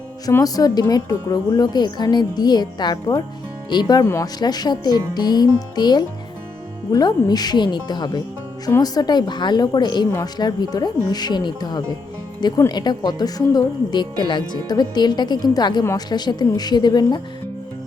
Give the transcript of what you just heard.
সমস্ত ডিমের টুকরোগুলোকে এখানে দিয়ে তারপর এইবার মশলার সাথে ডিম তেলগুলো মিশিয়ে নিতে হবে। সমস্তটাই ভালো করে এই মশলার ভিতরে মিশিয়ে নিতে হবে। দেখুন এটা কত সুন্দর দেখতে লাগছে। তবে তেলটাকে কিন্তু আগে মশলার সাথে মিশিয়ে দেবেন না।